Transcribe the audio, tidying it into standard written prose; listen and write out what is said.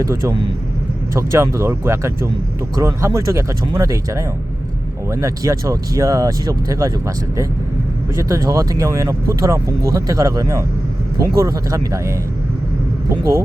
좀 적재함도 넓고 약간 좀 또 그런 화물 쪽에 약간 전문화되어 있잖아요. 옛날 기아 시절부터 해가지고 봤을 때 어쨌든 저 같은 경우에는 포터랑 봉고 선택하라 그러면 봉고를 선택합니다. 예. 봉고.